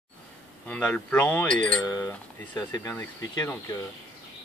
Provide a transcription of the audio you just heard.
On a le plan et c'est assez bien expliqué, donc.